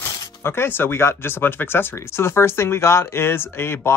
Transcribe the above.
Okay, so we got just a bunch of accessories. So the first thing we got is a